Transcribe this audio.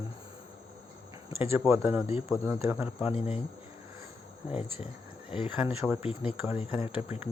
এই যে পদ্মা নদী, পদ্মা নদীতে এখন আর পানি নেই। এই যে এখানে সবাই পিকনিক করে, এখানে একটা পিকনিক।